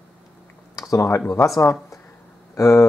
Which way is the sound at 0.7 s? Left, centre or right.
Left.